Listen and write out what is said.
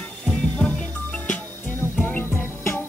And rocking in a world that's so.